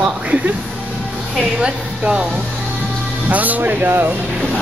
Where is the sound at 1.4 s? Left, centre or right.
Right.